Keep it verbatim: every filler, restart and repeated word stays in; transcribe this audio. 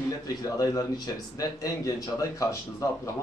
Milletvekili adaylarının içerisinde en genç aday karşınızda Abdurrahman.